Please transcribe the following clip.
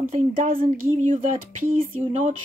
Something doesn't give you that peace, you're not